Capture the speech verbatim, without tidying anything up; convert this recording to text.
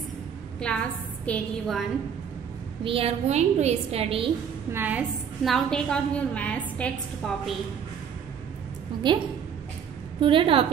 Class K G one. We are going to study maths. Now take out your maths text copy. Okay. Today topic.